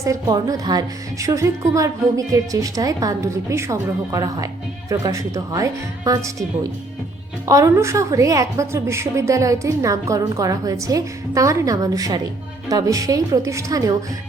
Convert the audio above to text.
এর কর্ণধার সুহৃদ কুমার ভৌমিকের চেষ্টায় পাণ্ডুলিপি সংগ্রহ করা হয়। প্রকাশিত হয় ৫টি বই। অরণ্য শহরে একমাত্র বিশ্ববিদ্যালয়টির নামকরণ করা হয়েছে তাঁর নামানুসারে। তবে সেই প্রতিষ্ঠানেও